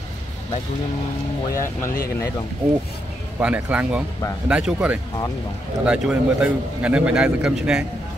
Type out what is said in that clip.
ដៃគូខ្ញុំមួយម៉ាលីកណេតបង។ អូបាទអ្នកខ្លាំងបង។ បាទ។ ដែរជួបគាត់ទេ? អត់បង។ អត់ដែរជួយមើលទៅថ្ងៃនេះមិនដែរសង្ឃឹមឈ្នះ។